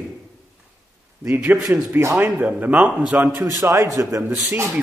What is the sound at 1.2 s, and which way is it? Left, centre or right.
Speech, right.